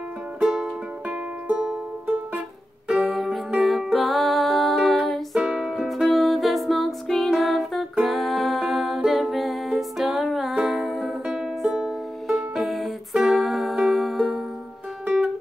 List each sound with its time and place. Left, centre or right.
0.4 s music: centre
1.0 s music: right
3.0 s music: centre
5.4 s music: centre
10.5 s music: centre
10.8 s music: centre
15.0 s music: right